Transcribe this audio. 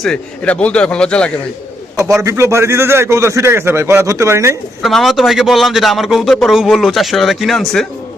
এটা বলতে এখন লজ্জা লাগে ভাই। পরে বিপ্লব ভাই দিতে যায়, কবুতর ছুটে গেছে ভাই, পরে ধরতে পারি নাই। মামা তো ভাইকে বললাম যেটা আমার কবুতর, পরে ও বললো 400 টাকা কিনে আনছে।